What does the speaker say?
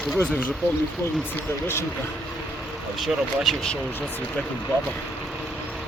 Друзі, вже повним ходом цвіте вишенька. А вчора бачив, що вже цвіте кульбаба.